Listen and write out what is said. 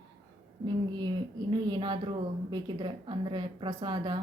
ನಿಮಗೆ ಇನ್ನೂ ಏನಾದರೂ ಬೇಕಿದ್ದರೆ, ಅಂದರೆ ಪ್ರಸಾದ.